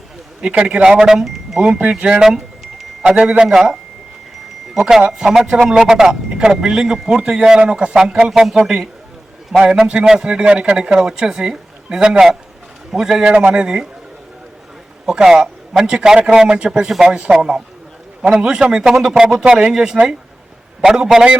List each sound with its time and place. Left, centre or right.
0.4 s speech: centre
1.6 s speech: right
4.7 s speech: centre
8.3 s speech: centre
15.0 s speech: centre